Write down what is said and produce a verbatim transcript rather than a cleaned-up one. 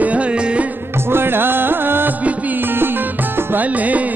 हर वड़ा बीबी भले।